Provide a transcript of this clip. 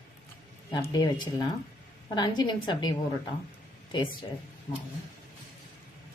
அப்படியே வச்சிடலாம். ஒரு 5 நிமிஷம் அப்படியே ஊறட்டும். டேஸ்ட்டு மாவு.